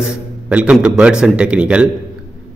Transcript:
Welcome to Birds and Technical.